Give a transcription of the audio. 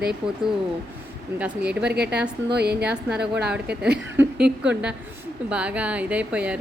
ఇదైపోతూ ఇంకా అసలు ఎటు పరిగెట్టేస్తుందో ఏం చేస్తున్నారో కూడా ఆవిడకే తెలియకుండా బాగా ఇదైపోయారు.